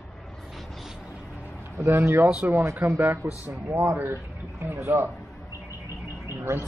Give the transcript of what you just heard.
But then you also want to come back with some water to clean it up and rinse.